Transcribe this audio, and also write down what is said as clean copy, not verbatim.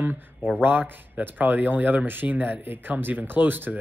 or Rock. That's probably the only other machine that it comes even close to.